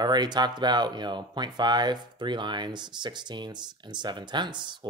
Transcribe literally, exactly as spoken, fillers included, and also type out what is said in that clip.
I already talked about, you know, point five, three lines, sixteenths, and seven tenths.